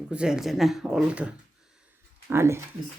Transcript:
Güzelce ne oldu. Ali.